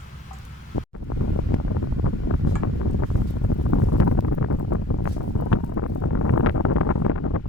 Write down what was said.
(no speech)